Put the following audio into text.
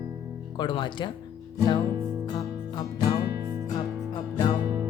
Code മാറ്റുക. Down up up down up up down.